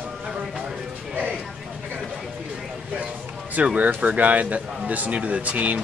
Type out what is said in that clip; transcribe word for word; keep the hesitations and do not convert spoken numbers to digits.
Is it rare for a guy that this new to the team?